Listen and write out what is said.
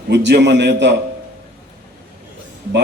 ఉద్యమ నేత.